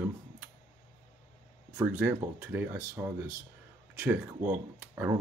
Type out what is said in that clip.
For example, today I saw this chick. Well, I don't